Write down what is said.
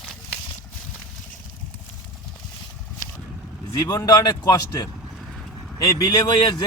জীবনটা অনেক কষ্টের। এই বিলে বইয়ে।